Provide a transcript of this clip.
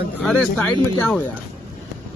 अरे साइड में क्या हो यार।